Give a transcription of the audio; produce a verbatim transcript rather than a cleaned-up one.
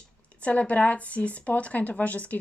celebracji, spotkań towarzyskich.